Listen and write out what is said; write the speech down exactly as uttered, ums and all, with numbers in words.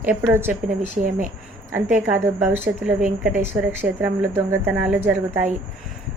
ఎప్పుడో చెప్పిన విషయమే. అంతేకాదు, భవిష్యత్తులో వెంకటేశ్వర క్షేత్రంలో దొంగతనాలు జరుగుతాయి.